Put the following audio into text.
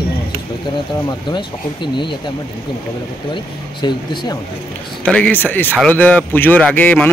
এবং মানুষের সচেতনতার মাধ্যমে সকলকে নিয়ে যাতে আমরা ডেঙ্গুকে মোকাবেলা করতে পারি, সেই উদ্দেশ্যে আমাদের প্রয়াস। তাহলে কি এই শারদীয়া পুজোর আগে মানুষ